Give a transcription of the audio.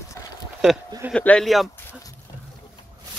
Lai Liam.